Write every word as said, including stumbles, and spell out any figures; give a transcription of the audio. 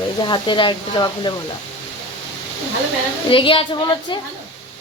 এই যে হাতের একটা জবা ফুলের মালা। রেগে আছে মনে হচ্ছে।